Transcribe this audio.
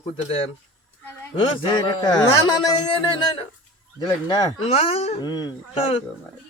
খুঁজতে দেন। দে রেখা। না না না না না না। দিলেন না? না। হুম।